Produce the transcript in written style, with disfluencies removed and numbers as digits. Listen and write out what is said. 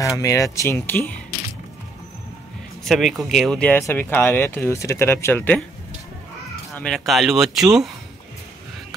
मेरा चिंकी, सभी को गेहूँ दिया है, सभी खा रहे हैं। तो दूसरी तरफ चलते हैं। हाँ, मेरा कालू बच्चू।